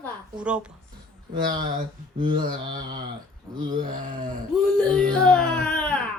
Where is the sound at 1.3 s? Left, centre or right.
Centre.